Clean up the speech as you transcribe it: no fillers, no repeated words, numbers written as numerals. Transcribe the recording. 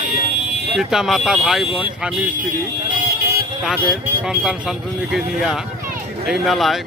পিতা মাতা, ভাই বোন, স্বামী স্ত্রী তাদের সন্তান সন্ততিকে নিয়ে এই মেলায়।